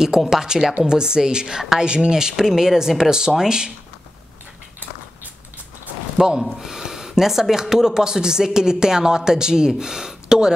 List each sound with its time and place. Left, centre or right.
0.3 s a woman's voice: centre
6.1 s speech: centre